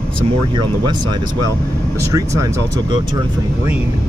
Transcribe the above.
Some more here on the west side as well. The street signs also turn from green.